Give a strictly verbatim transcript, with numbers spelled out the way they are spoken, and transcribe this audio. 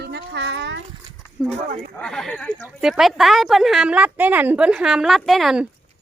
นะคะ สิไปตายเพิ่นห้ามลัดได้นั่นเพิ่นห้ามลัดได้นั่น